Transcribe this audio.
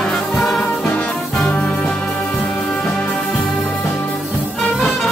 (no speech)